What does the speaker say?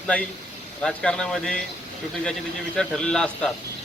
नाही. राजकारणामध्ये शेवटी ज्याचे त्याचे विचार ठरलेले असतात.